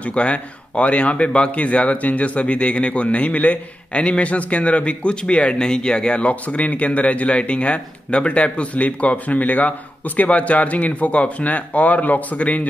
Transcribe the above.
चुका है और यहाँ पे बाकी ज़्यादा चेंजेस अभी देखने को नहीं मिले। एनिमेशंस के अंदर अभी कुछ भी ऐड नहीं किया गया। लॉक स्क्रीन के अंदर एज लाइटिंग है, double tap to sleep का ऑप्शन मिलेगा, उसके बाद चार्जिंग इन्फो का ऑप्शन है और लॉक स्क्रीन।